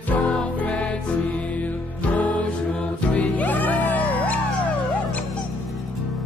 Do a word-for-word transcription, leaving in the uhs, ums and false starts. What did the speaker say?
Temps fait-il aujourd'hui?